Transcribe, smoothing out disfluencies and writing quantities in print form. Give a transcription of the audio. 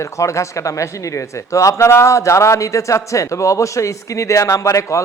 খড় ঘাস কাটা মেশিনই রয়েছে। তো আপনারা যারা নিতে চাচ্ছেন তবে অবশ্যই স্ক্রিনে দেওয়া নাম্বারে কল।